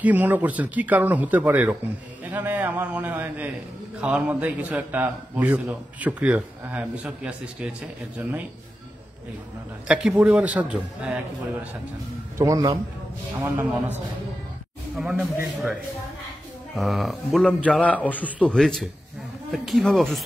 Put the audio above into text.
কি মনে করছেন, কি কারণে হতে পারে এরকম? এখানে আমার মনে হয় যে খাওয়ার মধ্যেই কিছু একটা পড়ছিল, বিষক্রিয়া। হ্যাঁ, বিষক্রিয়া সৃষ্টি হয়েছে, এর জন্যই এই ঘটনাটা হয়েছে। একই পরিবারের সাতজন? হ্যাঁ, একই পরিবারের সাতজন। তোমার নাম? আমার নাম মনোজ রায়। আমার নাম রিন্টু রায়। বললাম, যারা অসুস্থ হয়েছে, তা কিভাবে অসুস্থ?